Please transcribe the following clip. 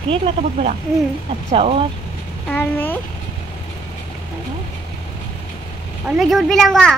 Cake लाता बहुत बड़ा। अच्छा, और? और मैं दूध भी लाऊंगा।